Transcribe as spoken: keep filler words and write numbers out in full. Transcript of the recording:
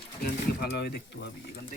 এখান থেকে ভালোভাবে দেখতে পাবি এখান থেকে।